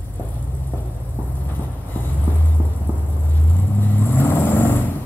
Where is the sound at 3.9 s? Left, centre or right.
Left.